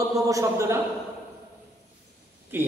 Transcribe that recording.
তদ্ভব শব্দটা কি?